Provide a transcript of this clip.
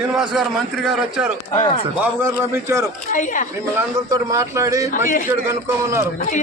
శ్రీనివాస్ గారు మంత్రి గారు వచ్చారు, బాబు గారు పంపించారు. మిమ్మల్ని అందరితో మాట్లాడి మంచి చెడు కనుక్కోమన్నారు.